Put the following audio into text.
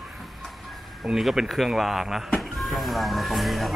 ตรงนี้ก็เป็นเครื่องรางนะ เครื่องรางตรงนี้นะครับ